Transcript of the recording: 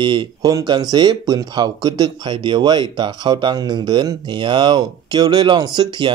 ႁူမ်ႈၵၼ်သေ ပိုၼ်ၽၢဝ်ႇၵိုတ်းတိုၵ်းၽၢႆႇလဵဝ်ဝႆႉ တႃႇၶၢဝ်းတၢင်း 1 လိူၼ်ၼႆယဝ်ႉ။ ၵဵဝ်ႇလူၺ်ႈလွင်ႈသိုၵ်း